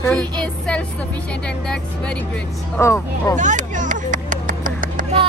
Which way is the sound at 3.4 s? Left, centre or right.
Right.